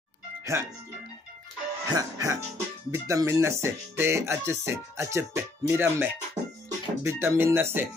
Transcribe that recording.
Ja, ja, ja. Vitamina C, THC, HP, mírame. Vitamina C.